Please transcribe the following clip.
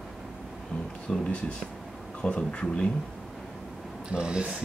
So this is cause of drooling. Now let's see.